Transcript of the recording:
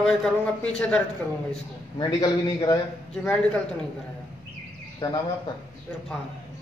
करूँगा, पीछे दर्ज करूँगा इसको। मेडिकल भी नहीं कराया? जी, मेडिकल तो नहीं कराया। क्या नाम है आपका? इरफान।